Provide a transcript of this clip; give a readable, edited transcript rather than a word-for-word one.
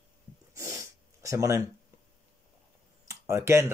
Semmoinen genre.